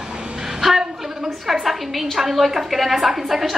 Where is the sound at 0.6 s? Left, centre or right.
Centre.